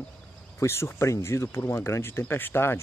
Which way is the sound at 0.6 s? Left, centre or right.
Left.